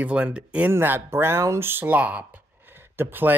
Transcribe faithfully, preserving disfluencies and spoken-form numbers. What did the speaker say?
Cleveland in that brown slop to play.